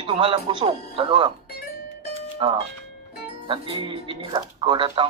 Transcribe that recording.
Itu malam kosong, tak ada orang. Ha. Nanti inilah kau datang.